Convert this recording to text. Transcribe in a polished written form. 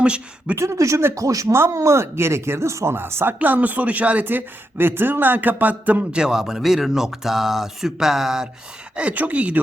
Bütün gücümle koşmam mı gerekirdi? Sona saklanmış soru işareti ve tırnağı kapattım, cevabını verir nokta. Süper. Evet, çok iyi gidiyor.